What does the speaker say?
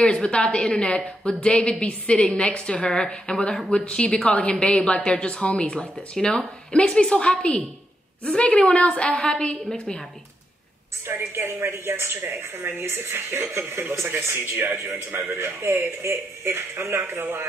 Without the internet, would David be sitting next to her and would she be calling him babe like they're just homies like this, you know? It makes me so happy. Does this make anyone else happy? It makes me happy. Started getting ready yesterday for my music video. It looks like I CGI'd you into my video. Babe, I'm not gonna lie.